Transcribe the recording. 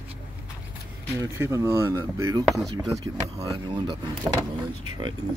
Yeah, keep an eye on that beetle, because if he does get in the hive, he'll end up in the bottom of these